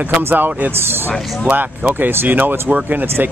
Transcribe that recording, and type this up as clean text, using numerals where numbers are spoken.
It comes out, it's black. Okay, so you know it's working, it's taking.